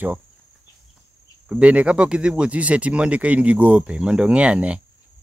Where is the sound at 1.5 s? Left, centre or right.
Right.